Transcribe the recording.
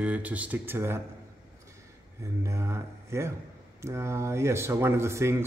To stick to that. And so one of the things.